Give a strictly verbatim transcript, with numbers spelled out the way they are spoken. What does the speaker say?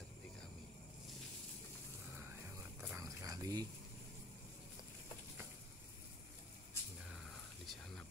R T kami. Nah, sangat terang sekali. Nah, di sana.